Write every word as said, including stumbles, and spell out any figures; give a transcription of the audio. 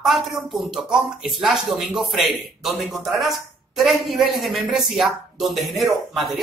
Patreon punto com slash Domingo Freire, donde encontrarás tres niveles de membresía donde genero material.